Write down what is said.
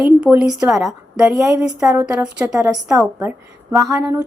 Police દ્વારા દરિયાઈ વિસ્તારો તરફ જતા રસ્તા ઉપર વાહનોનું.